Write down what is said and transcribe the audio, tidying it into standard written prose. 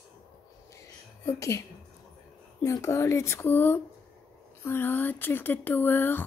Ok. D'accord, let's go. Voilà, Tilted Tower.